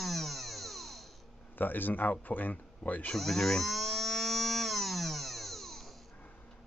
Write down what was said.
That isn't outputting what it should be doing.